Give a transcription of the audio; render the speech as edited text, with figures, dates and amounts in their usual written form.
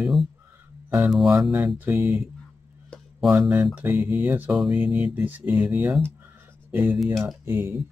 And 1 and 3, 1 and 3 here. So we need this area, area A.